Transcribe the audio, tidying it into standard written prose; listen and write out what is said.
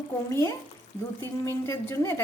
কমিয়ে 2-3 মিনিটের জন্য এটা।